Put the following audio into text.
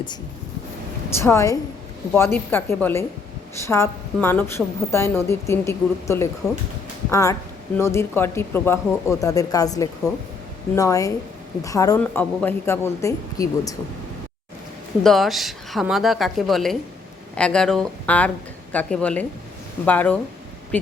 6, বদ্বীপ কাকে বলে? 7, মানব সভ্যতায় নদীর তিনটি গুরুত্ব লেখো। 8, নদীর কটি প্রবাহ ও তাদের কাজ লেখো। 9, ধারণ অববাহিকা বলতে কী বোঝো? 10, হামাদা কাকে বলে? 11, আর্গ কাকে বলে? 12।